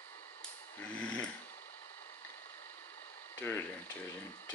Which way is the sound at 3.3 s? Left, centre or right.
Centre.